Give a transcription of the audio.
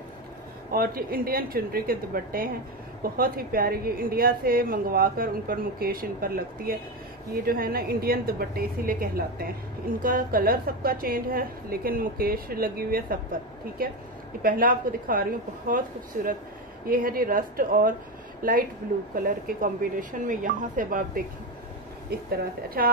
और ये इंडियन चुनरी के दुपट्टे हैं, बहुत ही प्यारे। ये इंडिया से मंगवा कर उन पर मुकेश इन पर लगती है। ये जो है ना इंडियन दुपट्टे इसीलिए कहलाते हैं। इनका कलर सबका चेंज है लेकिन मुकेश लगी हुई है सब पर, ठीक है। ये पहला आपको दिखा रही हूँ, बहुत खूबसूरत। ये है जी रस्ट और light blue colour के कॉम्बिनेशन में। यहाँ से अब आप देखें इस तरह से। अच्छा।